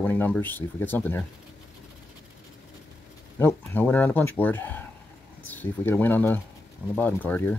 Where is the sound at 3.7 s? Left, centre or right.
Centre.